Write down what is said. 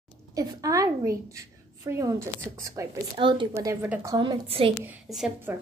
If I reach 300 subscribers, I'll do whatever the comments say, except for